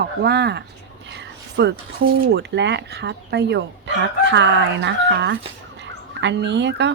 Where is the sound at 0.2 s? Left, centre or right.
Right.